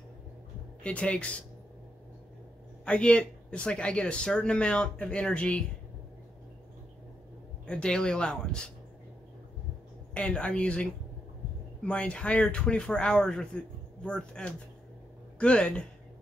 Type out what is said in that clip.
It's like I get a certain amount of energy, a daily allowance, and I'm using my entire 24 hours worth of good.